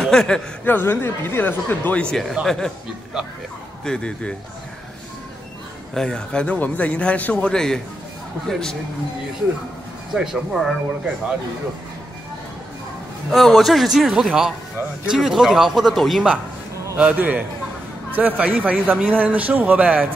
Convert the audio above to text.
要人的比例来说更多一些。比例大。对对对。哎呀，反正我们在银滩生活这也，不是你是在什么玩意儿？我是干啥的？我这是今日头条，今日头条或者抖音吧，对，再反映反映咱们银滩人的生活呗。